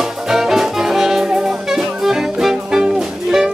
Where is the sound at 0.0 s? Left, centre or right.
Centre.